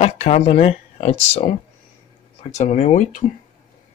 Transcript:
Acaba, né, a edição. Edição número 8.